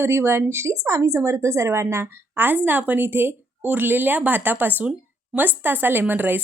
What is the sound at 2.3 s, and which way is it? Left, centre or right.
A woman's voice, right.